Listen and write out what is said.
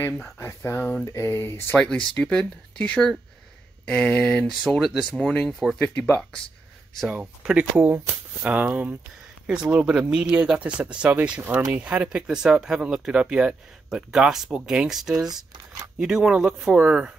I found a Slightly Stoopid t-shirt and sold it this morning for 50 bucks. So pretty cool. Here's a little bit of media. Got this at the Salvation Army. Had to pick this up. Haven't looked it up yet. But Gospel Gangstas. You do want to look for